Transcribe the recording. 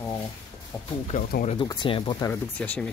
O półkę, o tą redukcję, bo ta redukcja się